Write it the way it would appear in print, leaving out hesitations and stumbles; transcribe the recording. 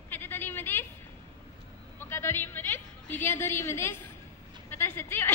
カエデドリームです。モカドリームです。リリアドリームです。私たち。